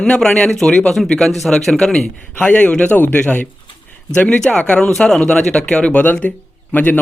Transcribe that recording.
वन्य प्राणी आणि चोरीपासून पिकांचे संरक्षण करणे हा या योजनेचा उद्देश आहे. जमिनीच्या आकारानुसार अनुदानाची टक्केवारी बदलते, म्हणजे.